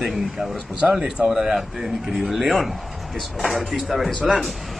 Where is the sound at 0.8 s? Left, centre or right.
Right; by 4.1 s centre.